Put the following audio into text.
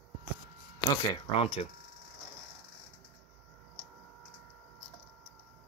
Okay, round two.